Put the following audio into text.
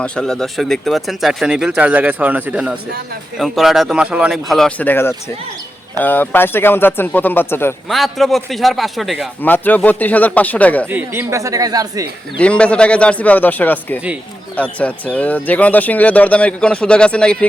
মাশাআল্লাহ, দর্শক দেখতে পাচ্ছেন চারটা নিপিল চার জায়গায় ছড়ানো ছিটানো আছে এবং তলাটা তো মাশাআল্লাহ অনেক ভালো আসছে দেখা যাচ্ছে। প্রাইসটা কেমন চাচ্ছেন প্রথম বাচ্চাটার? মাত্র 32,500 টাকা। মাত্র 32,500 টাকা। জি, ডিম বেচা টাকায় জার্সি। ডিম বেচা টাকায় জার্সি পাবে দর্শক আজকে। জি। আচ্ছা আচ্ছা, যে কোনো দর্শক নিলে দরদামের কি কোনো সুযোগ আছে নাকি?